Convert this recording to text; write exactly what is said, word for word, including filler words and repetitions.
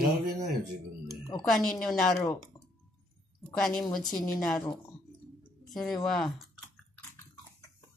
調べないよ、自分で。お金になる。お金持ちになる。それは。